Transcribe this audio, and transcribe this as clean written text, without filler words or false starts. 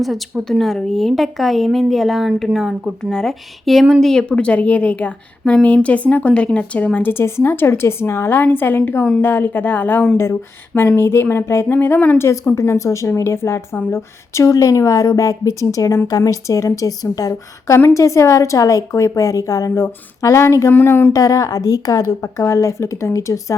చచ్చిపోతున్నారు. ఏంటక్కా ఏమైంది ఎలా అంటున్నావు అనుకుంటున్నారా? ఏముంది, ఎప్పుడు జరిగేదేగా. మనం ఏం చేసినా కొందరికి నచ్చదు, మంచి చేసినా చెడు చేసినా. అలా అని సైలెంట్గా ఉండాలి కదా, అలా ఉండరు. మనం ఇదే మన ప్రయత్నం ఏదో మనం చేసుకుంటున్నాం సోషల్ మీడియా ప్లాట్ఫామ్లో. చూడలేని వారు బ్యాక్ బిచ్చింగ్ చేయడం, కమెంట్స్ చేయడం చేస్తుంటారు. కమెంట్ చేసేవారు చాలా ఎక్కువైపోయారు ఈ కాలంలో. అలా అని గమ్మున ఉంటారా? అది కాదు. పక్క వాళ్ళ లైఫ్లోకి తొంగి చూస్తా.